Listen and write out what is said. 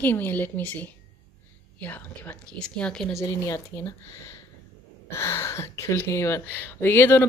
Let me see. या आंखें बंद की, इसकी आंखें नज़र ही नहीं आती है ना। खुली और ये दोनों।